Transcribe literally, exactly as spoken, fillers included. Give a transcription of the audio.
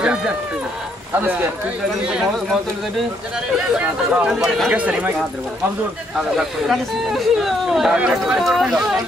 ঠিক আছে।